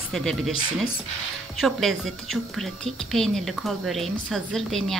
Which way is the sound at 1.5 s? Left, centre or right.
Centre.